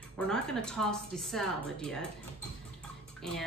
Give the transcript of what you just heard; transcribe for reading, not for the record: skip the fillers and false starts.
We're not gonna toss the salad yet.